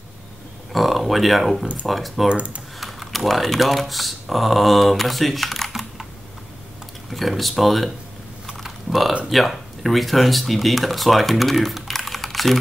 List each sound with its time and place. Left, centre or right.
0.7 s speech: centre
2.2 s speech: right
2.8 s speech: centre
7.1 s speech: centre
8.5 s typing: centre
9.3 s speech: centre